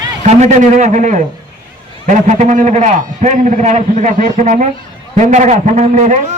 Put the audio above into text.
Committee నిర్వాహకులు వాళ్ళ సతమణులు కూడా స్టేజ్ మీదకి రావాల్సిందిగా కోరుతున్నాము. తొందరగా, సమయం లేదు.